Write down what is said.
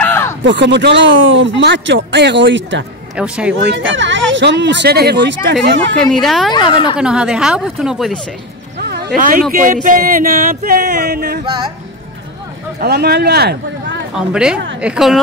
Pues como todos los machos, egoístas. O sea, egoísta. Son seres egoístas. Tenemos que mirar a ver lo que nos ha dejado, pues esto no puede ser. Esto no Ay, qué puede ser. Pena, pena. Vamos al bar. Hombre, es con